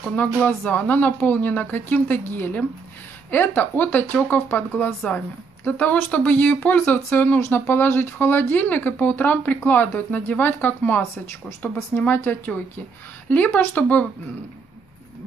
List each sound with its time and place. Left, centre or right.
0.1 s speech: centre
12.1 s speech: left